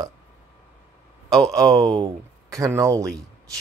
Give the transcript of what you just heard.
Oh, cannoli.